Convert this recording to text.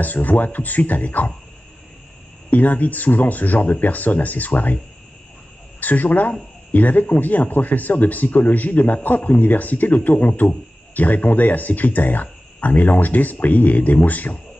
Se voit tout de suite à l'écran. Il invite souvent ce genre de personnes à ses soirées. Ce jour-là, il avait convié un professeur de psychologie de ma propre université de Toronto, qui répondait à ses critères, un mélange d'esprit et d'émotion.